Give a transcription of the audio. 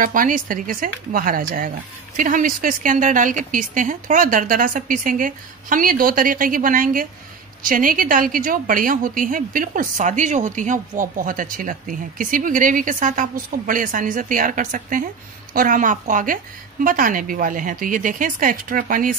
पानी इस तरीके से बाहर आ जाएगा। फिर हम इसको इसके अंदर डाल के पीसते हैं, थोड़ा दरदरा सा पीसेंगे। हम ये दो तरीके की बनाएंगे। चने की दाल की जो बड़ियाँ होती हैं, बिल्कुल सादी जो होती हैं, वो बहुत अच्छी लगती हैं। किसी भी ग्रेवी के साथ आप उसको बड़ी आसानी से तैयार कर सकते हैं और हम आपको आगे बताने भी वाले हैं। तो ये देखें, इसका एक्स्ट्रा पानी।